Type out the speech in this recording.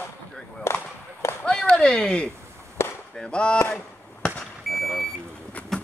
Steering wheel. Are you ready? Stand by. I bet I was.